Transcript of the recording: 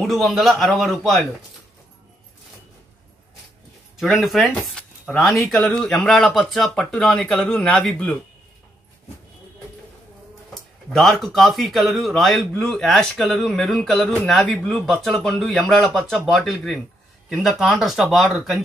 360 రూపాయలు. చూడండి ఫ్రెండ్స్, రాణి కలరు, ఎమరాళ పచ్చ, పట్టు రాణి colour, navy blue, dark coffee colour, royal blue, ash colour, maroon colour, navy blue, బచ్చల పండు, ఎమరాళ పచ్చ, బాటిల్ గ్రీన్. కింద కాంట్రాస్ట్ బార్డర్.